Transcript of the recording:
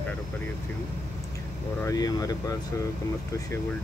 खैर खैरियत से हूँ। और आज ये हमारे पास कमस्टो शेवल।